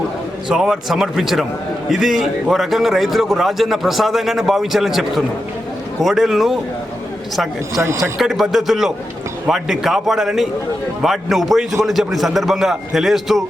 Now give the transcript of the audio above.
స్వామివారికి సమర్పించడం ఇది ఓ రకంగా రైతులకు రాజన్న ప్రసాదంగానే భావించాలని చెప్తున్నాం. కోడెలను చక్కటి పద్ధతుల్లో వాటిని కాపాడాలని, వాటిని ఉపయోగించుకోవాలని చెప్పిన సందర్భంగా తెలియజేస్తూ.